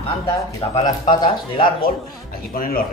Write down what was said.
Manta que tapa las patas del árbol. Aquí ponen los